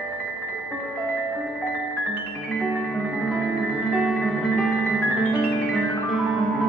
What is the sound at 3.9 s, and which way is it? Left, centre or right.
Music, centre.